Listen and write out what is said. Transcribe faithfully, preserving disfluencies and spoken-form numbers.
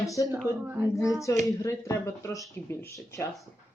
Все таки для цієї гри треба трошки більше часу.